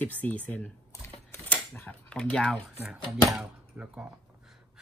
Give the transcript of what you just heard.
14 เซน นะครับความยาวนะความยาวแล้วก็